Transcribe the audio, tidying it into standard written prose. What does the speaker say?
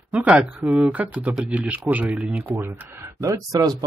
Ну как тут определишь, кожа или не кожа? Давайте сразу.